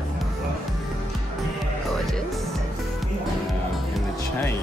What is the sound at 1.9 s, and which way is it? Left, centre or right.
Speech, centre.